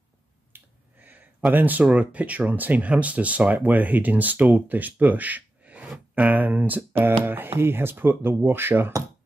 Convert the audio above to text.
I then saw a picture on Team Hamster's site where he'd installed this bush, and he has put the washer